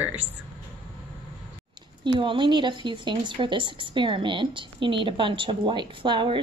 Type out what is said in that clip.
You only need a few things for this experiment. You need a bunch of white flowers.